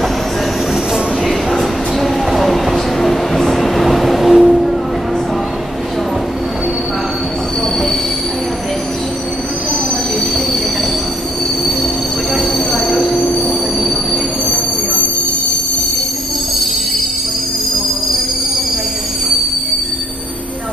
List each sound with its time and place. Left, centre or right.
1.2 s a sound: centre
3.0 s vehicle: centre
12.4 s train: centre
13.0 s train: centre
13.8 s train: centre